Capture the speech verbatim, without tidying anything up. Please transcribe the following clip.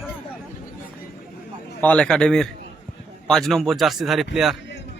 পাল একাডেমির পাঁচ নম্বর জার্সিধারী প্লেয়ার।